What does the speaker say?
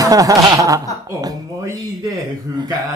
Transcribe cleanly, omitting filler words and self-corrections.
思い出深。